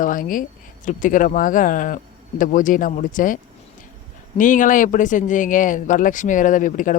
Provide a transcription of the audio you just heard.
வாங்கி திருப்திகரமாக இந்த பூஜையை நான் முடித்தேன். நீங்களாம் எப்படி செஞ்சீங்க? வரலட்சுமி விரதம் எப்படி?